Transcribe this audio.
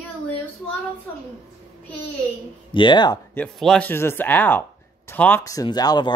You lose water from peeing. Yeah, it flushes us out. Toxins out of our